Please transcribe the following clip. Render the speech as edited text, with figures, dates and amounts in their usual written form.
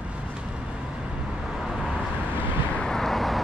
(no speech)